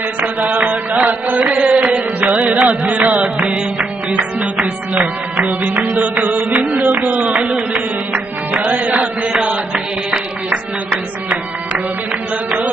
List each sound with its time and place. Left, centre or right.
0.2 s music: right
4.4 s music: centre
5.9 s music: right
7.0 s speech: right
8.1 s music: right
12.4 s a sound: right